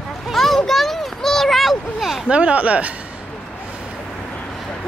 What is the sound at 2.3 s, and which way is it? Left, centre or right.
Speech, right.